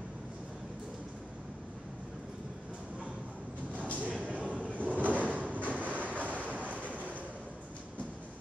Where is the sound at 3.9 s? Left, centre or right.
Right.